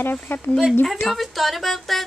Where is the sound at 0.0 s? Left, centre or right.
Left.